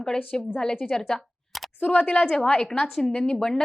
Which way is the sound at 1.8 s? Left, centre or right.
Left.